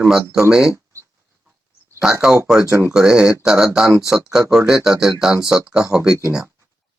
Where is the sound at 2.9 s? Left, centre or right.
Centre.